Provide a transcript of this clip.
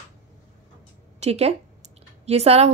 ठीक है, ये सारा।